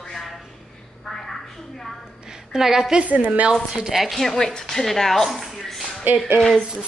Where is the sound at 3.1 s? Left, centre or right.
Right.